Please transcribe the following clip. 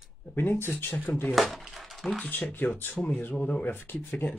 We need to check under your, we need to check your tummy as well, don't we? I keep forgetting.